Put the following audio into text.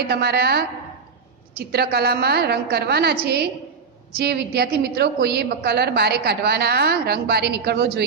તમારા ચિત્રકલામાં રંગ કરવાના છે. જે વિદ્યાર્થી મિત્રો, કોઈએ કલર બારે કાઢવાના, રંગ બારે નીકળવો જોઈએ.